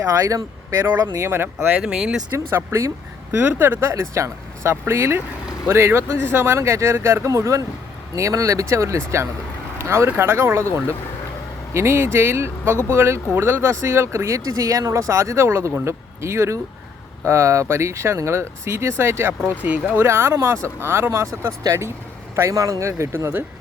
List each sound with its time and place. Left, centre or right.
0.0 s speech: right
1.1 s speech: right
1.8 s speech: centre
3.3 s speech: right
11.7 s speech: right
19.4 s speech: right
20.0 s speech: right